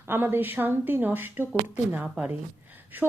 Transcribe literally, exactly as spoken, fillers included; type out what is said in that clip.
আমাদের শান্তি নষ্ট করতে না পারে।